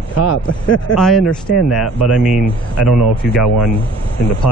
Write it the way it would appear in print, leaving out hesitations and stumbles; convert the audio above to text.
Cop. I understand that, but I mean, I don't know if you got one in the